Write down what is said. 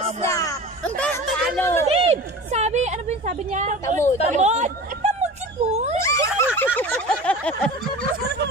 Ang talo. Babe! Sabi, ano ba yung sabi niya? Tamod. Tamod! Tamod si Paul!